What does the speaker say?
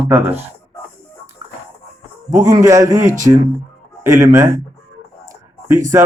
Bugün geldiği için elime bilgisayar.